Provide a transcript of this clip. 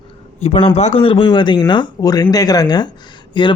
இப்போ நம்ம பார்க்க வந்த பூமி பார்த்தீங்கன்னா ஒரு 2 ஏக்கராங்க. இதில்.